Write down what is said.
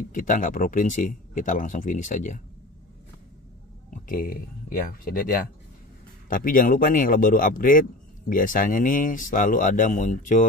Kita nggak perlu print sih, kita langsung finish saja. Oke, ya bisa lihat ya. Tapi jangan lupa nih, kalau baru upgrade biasanya nih selalu ada muncul.